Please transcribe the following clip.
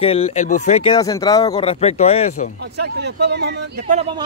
Que el buffet queda centrado con respecto a eso. Exacto, y después la vamos a